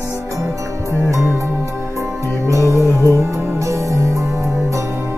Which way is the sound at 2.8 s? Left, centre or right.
Left.